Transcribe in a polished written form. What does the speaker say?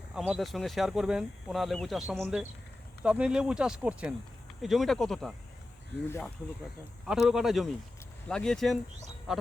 আমাদের সঙ্গে শেয়ার করবেন ওনার লেবু চাষ সম্বন্ধে। তো আপনি লেবু চাষ করছেন, এই জমিটা কতটা? জমিটা 18 কাঠা। 18 কাঠা জমি লাগিয়েছেন।